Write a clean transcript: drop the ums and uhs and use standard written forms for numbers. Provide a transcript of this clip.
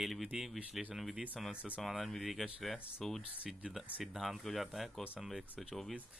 विधि, विश्लेषण विधि, समस्या समाधान विधि का श्रेय सूझ सिद्धांत को जाता है। Question number 124।